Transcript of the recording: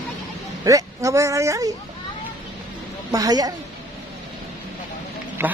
Dek, nggak boleh lari-lari. Bahaya nih.